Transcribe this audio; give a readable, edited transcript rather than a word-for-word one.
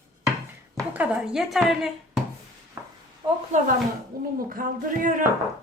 Bu kadar yeterli. Oklavamı, unumu kaldırıyorum.